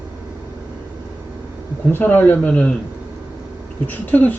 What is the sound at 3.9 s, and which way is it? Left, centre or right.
Speech, left.